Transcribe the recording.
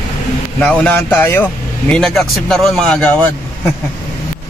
Naunahan tayo. May nag-accept na roon mga gawad.